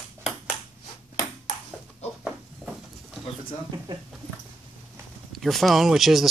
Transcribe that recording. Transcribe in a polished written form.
Your phone, which is the